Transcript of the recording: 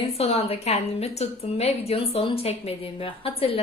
Son anda kendimi tuttum ve videonun sonunu çekmediğimi hatırladım.